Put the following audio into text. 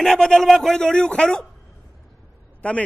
એને બદલવા કોઈ દોડ્યું ખરું? તમે.